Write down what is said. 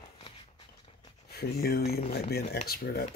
For you, you might be an expert at